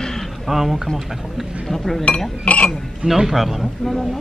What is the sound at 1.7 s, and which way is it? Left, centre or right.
Speech, centre.